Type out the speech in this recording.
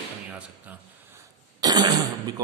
नहीं आ सकता।